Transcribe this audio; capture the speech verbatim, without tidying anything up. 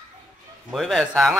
Mới về sáng.